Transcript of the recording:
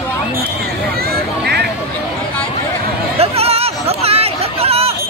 Đứng đó luôn, đúng rồi, đứng đó luôn.